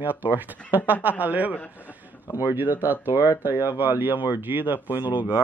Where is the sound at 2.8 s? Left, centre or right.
Right.